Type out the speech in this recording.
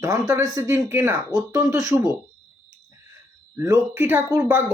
ধনতেরাসের দিন কেনা অত্যন্ত শুভ। লক্ষ্মী ঠাকুর বা